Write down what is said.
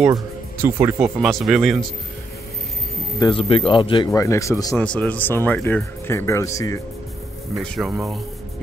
2:44 for my civilians. There's a big object right next to the sun, so there's the sun right there. Can't barely see it. Make sure I'm all.